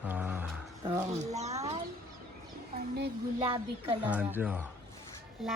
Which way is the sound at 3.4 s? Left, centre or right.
Centre.